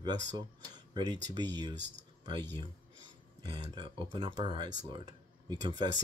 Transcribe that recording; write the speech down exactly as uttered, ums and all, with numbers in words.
Vessel ready to be used by you. And uh, open up our eyes, Lord. We confess.